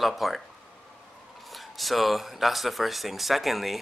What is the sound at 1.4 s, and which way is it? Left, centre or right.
Speech, centre.